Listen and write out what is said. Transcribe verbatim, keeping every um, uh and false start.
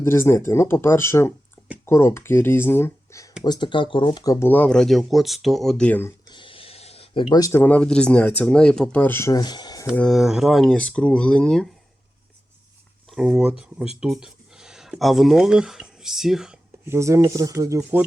Відрізнити? Ну, по-перше, коробки різні. Ось така коробка була в Радіокод сто один. Як бачите, вона відрізняється. В неї, по-перше, грані скруглені. От, ось тут. А в нових всіх дозиметрах Радіокод.